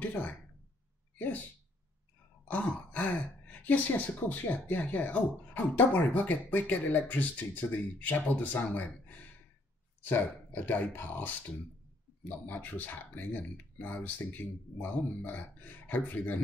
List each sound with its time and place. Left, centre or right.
0.0 s speech: left
2.5 s speech: left